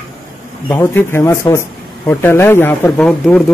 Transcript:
बहुत ही famous hotel है। यहाँ पर बहुत दूर दूर।